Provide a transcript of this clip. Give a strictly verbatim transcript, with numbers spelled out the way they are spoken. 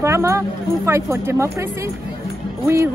Burma who fight for democracy. We.